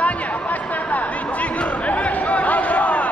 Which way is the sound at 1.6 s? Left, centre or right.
Left.